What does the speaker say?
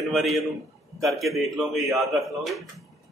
واری ایہنوں کر کے دیکھ لو گے، یاد رکھ لو گے۔